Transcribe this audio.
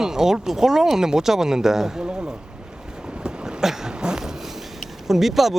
꼴랑은 못 잡았는데. 그럼 밑밥은.